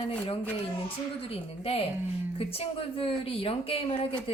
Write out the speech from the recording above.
이런 게 있는 친구들이 있는데 그 친구들이 이런 게임을 하게.